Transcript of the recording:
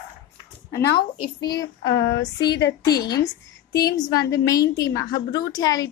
Now if we see the themes வந்து main தீமாக brutality.